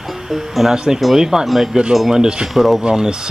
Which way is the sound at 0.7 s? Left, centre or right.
Centre.